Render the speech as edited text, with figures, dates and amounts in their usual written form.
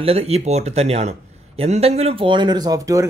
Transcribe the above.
നല്ലത് ഈ പോർട്ടിൽ തന്നെയാണ്. എന്തെങ്കിലും ഫോണിനൊരു സോഫ്റ്റ്വെയർ.